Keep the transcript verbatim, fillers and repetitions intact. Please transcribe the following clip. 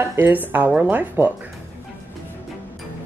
That is our life book.